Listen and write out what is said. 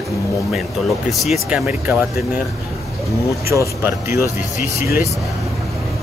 Momento. Lo que sí es que América va a tener muchos partidos difíciles.